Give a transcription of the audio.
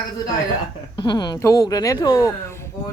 ก็ซื้อได้นะ ถูกเดี๋ยวนี้ถูก อุปกรณ์